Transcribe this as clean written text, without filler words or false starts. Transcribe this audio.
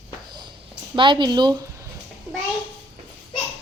Bye पिल्लू. Bye.